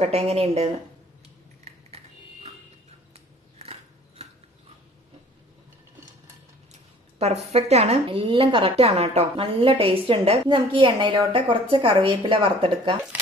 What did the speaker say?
എങ്ങനെയുണ്ടെന്ന്. പെർഫെക്റ്റ് ആണ്, എല്ലാം കറക്റ്റ് ആണ് കേട്ടോ. നല്ല ടേസ്റ്റ് ഉണ്ട്. ഇനി നമുക്ക് ഈ എണ്ണയിലോട്ട് കുറച്ച് കറിവേപ്പില വറുത്തെടുക്കാം.